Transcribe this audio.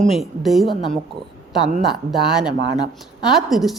ഭൂമി ദൈവം നമുക്ക് തന്ന ദാനമാണ്. ആ.